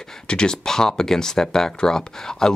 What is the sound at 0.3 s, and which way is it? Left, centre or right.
Speech, left.